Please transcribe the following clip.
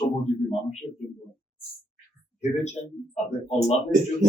শ্রমজীবী মানুষের জন্য ভেবেছেন, তাদের কল্যাণের জন্য।